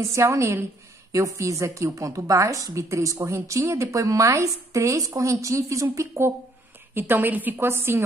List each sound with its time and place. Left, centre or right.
0.1 s a woman's voice: right